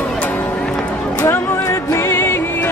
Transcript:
Come with me.